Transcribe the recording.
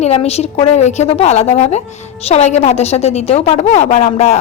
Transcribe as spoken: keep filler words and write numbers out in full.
নিরামিষির করে রেখে দেবো আলাদাভাবে, সবাইকে ভাতের সাথে দিতেও পারবো, আবার আমরা।